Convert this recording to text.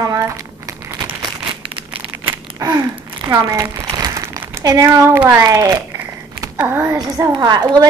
Ramen. And they're all like, oh, this is so hot. Well,